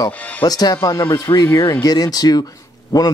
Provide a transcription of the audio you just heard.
Let's tap on number 3 here and get into one of